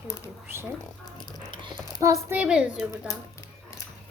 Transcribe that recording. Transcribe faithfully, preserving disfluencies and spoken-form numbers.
Gibi bir şey. Pastaya benziyor buradan.